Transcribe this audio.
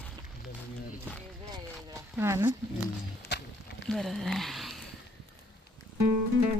हा ना, बरोबर आहे.